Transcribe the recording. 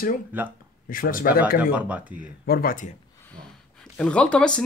اليوم؟ لا. مش في نفس، بعدها بكام يوم؟ ب4 أيام. ب4 أيام. الغلطة بس.